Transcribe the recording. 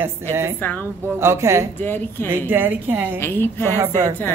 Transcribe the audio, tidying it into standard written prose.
Yesterday. At the soundboard with Big Daddy Kane. Big Daddy Kane. And he passed that time.